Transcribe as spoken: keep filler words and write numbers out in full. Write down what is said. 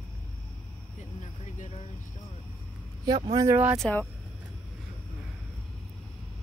Getting a pretty good early start. Yep, one of their lights out.